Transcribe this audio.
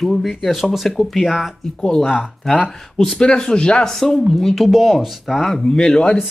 YouTube, é só você copiar e colar, tá? Os preços já são muito bons, tá? Melhores.